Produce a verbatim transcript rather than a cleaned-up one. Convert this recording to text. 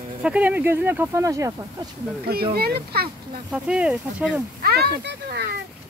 Sakın Emir gözüne kafana şey yapar. Kaç buradan. Gözünü patlat. Fatih kaçalım. Aa, orada da var.